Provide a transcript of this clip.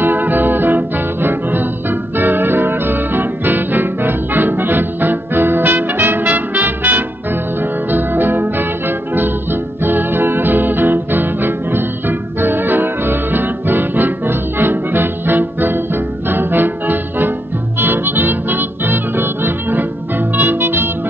(no speech)